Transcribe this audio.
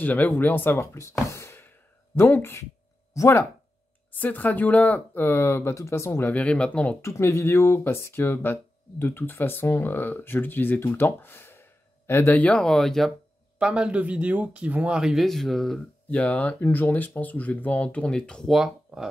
Si jamais vous voulez en savoir plus. Donc, voilà. Cette radio-là, de toute façon, vous la verrez maintenant dans toutes mes vidéos parce que de toute façon, je l'utilisais tout le temps. Et d'ailleurs, il y a pas mal de vidéos qui vont arriver. Il y a une journée, je pense, où je vais devoir en tourner 3.